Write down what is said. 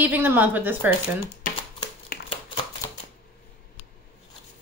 Leaving the month with this person.